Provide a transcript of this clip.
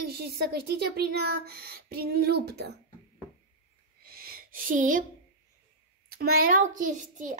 Și să câștige prin luptă. Și mai era o chestie.